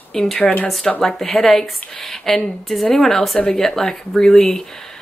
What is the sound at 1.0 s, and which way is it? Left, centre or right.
Speech, centre.